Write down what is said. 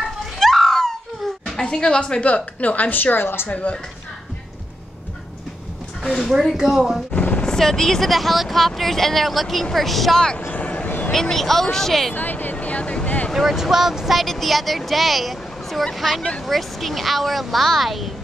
No! I think I lost my book. No, I'm sure I lost my book. Dude, where'd it go? So these are the helicopters and they're looking for sharks in the ocean. Sighted the other day. There were 12 sighted the other day, so we're kind of risking our lives.